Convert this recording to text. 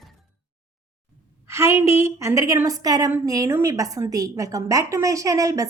Hi అండి, అందరికీ నమస్కారం. నేను మీ Basanti. Welcome back to my channel.